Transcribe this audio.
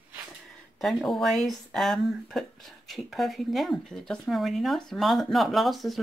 Don't always put cheap perfume down because it does smell really nice. It might not last as